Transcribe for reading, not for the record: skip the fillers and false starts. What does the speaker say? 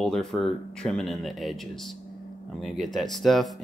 Folder for trimming in the edges. I'm going to get that stuff.